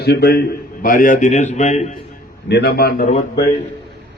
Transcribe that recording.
ભાઈ બારિયા દિનેશભાઈ, નીનામા નરવતભાઈ.